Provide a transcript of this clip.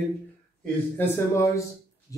Is SMRs.